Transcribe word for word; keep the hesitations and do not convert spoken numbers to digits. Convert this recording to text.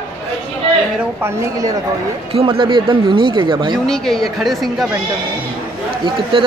ये मेरे को पालने के लिए रखा हुआ है। क्यों, मतलब ये एकदम यूनिक है क्या भाई? यूनिक है ये, खड़े सिंह का बैंटम है। ये कितने?